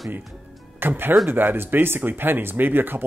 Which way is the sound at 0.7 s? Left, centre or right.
Right.